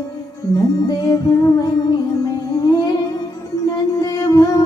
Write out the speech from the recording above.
नंद भवन में, नंद।